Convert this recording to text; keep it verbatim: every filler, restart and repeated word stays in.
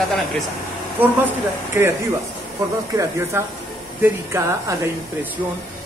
La empresa? Formas Creativas. Formas Creativas está dedicada a la impresión.